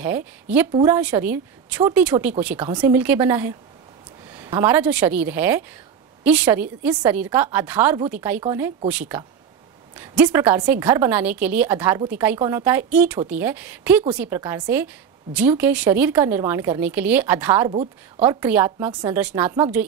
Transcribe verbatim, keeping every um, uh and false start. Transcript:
है, ये पूरा शरीर छोटी छोटी कोशिकाओं से मिलकर बना है। हमारा जो शरीर है, इस शरीर इस शरीर का आधारभूत इकाई कौन है? कोशिका। जिस प्रकार से घर बनाने के लिए आधारभूत इकाई कौन होता है? ईंट होती है। ठीक उसी प्रकार से जीव के शरीर का निर्माण करने के लिए आधारभूत और क्रियात्मक संरचनात्मक जो।